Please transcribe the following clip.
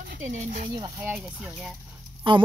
めて年齢には早いですよね。あ、